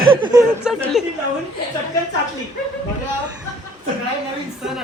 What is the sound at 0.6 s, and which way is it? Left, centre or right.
Speech, centre.